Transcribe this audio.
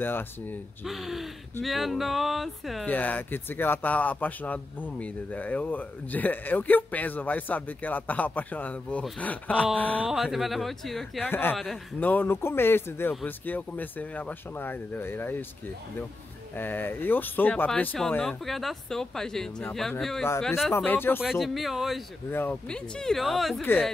Dela assim, de Minha tipo, nossa! Quer dizer que ela tá apaixonada por mim, entendeu? É o que eu penso, vai saber que ela tá apaixonada por. Oh, você vai levar um tiro aqui agora. No começo, entendeu? Por isso que eu comecei a me apaixonar, entendeu? Era isso que, entendeu? É, e eu sopa, se apaixonou por causa da sopa, gente. Já viu isso? Por causa da sopa, por causa de miojo. Não, mentiroso, velho.